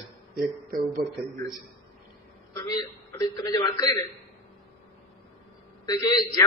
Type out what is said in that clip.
એક તો ઉપર થઈ ગયું છે. તમે જે વાત કરી ને કે.